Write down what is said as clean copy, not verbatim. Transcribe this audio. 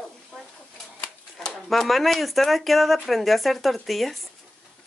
Mamana, ¿y usted a qué edad aprendió a hacer tortillas?